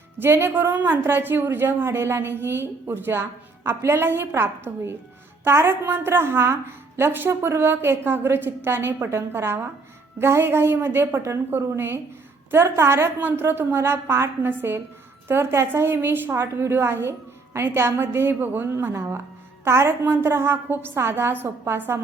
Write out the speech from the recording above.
जेणेकरून मंत्राची ऊर्जा वाढेल आणि ही ऊर्जा आपल्यालाही प्राप्त होईल. तारक मंत्र हा लक्षपूर्वक एकाग्र चित्ताने पठण करावा, घाईघाईमध्ये पठण करू नये. जर तारक मंत्र तुम्हाला पाठ नसेल तर त्याचाही मी शॉर्ट व्हिडिओ आहे आणि त्यामध्येही बघून म्हणावा. तारक मंत्र हा खूप साधा सोपा असा.